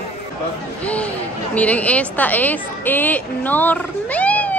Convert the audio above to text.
Miren, esta es enorme.